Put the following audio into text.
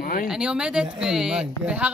אני עומדת בהר.